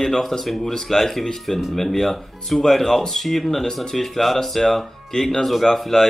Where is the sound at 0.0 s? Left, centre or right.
Centre.